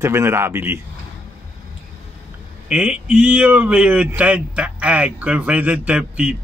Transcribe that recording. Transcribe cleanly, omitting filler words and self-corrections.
Venerabili. E io vedo tanta acqua, presente.